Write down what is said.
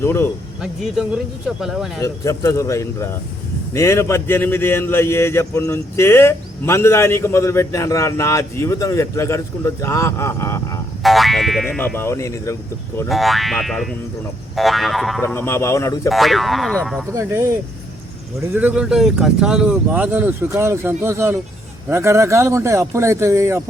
చూడు. నాకు జీవితం గురించి చెప్పలేవా? చెప్తా చూడరా ఇంద్రా, నేను 18 ఏండ్ల ఏజప్పటి నుంచే మందు దానికి మొదలు పెట్టినాను రా. నా జీవితం ఎట్లా గడుచుకుంటూ ఆహాహా. అందుకనే మా బావ నేను ఇద్దరు గుర్తుకొని మాట్లాడుకుంటున్నాం. శుభ్రంగా మా బావని అడుగు చెప్తాడు. మళ్ళా బతుకంటే ఒడిదుడుకులు ఉంటాయి, కష్టాలు, బాధలు, సుఖాలు, సంతోషాలు రకరకాలుగా ఉంటాయి. అప్పులు అవుతాయి, అప్పు.